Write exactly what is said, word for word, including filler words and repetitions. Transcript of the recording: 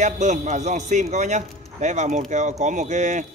Bơm và gioăng sim các bác nhá. Đấy, và một cái, có một cái.